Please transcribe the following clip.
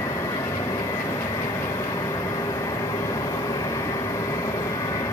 (no speech)